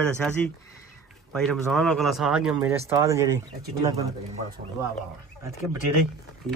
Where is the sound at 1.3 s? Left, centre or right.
Centre.